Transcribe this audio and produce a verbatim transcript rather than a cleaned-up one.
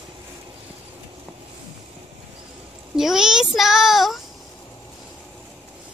Yui, snow!